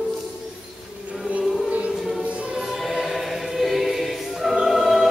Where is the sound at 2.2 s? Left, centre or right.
Right.